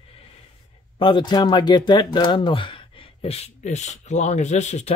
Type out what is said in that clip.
By the time I get that done, as long as this is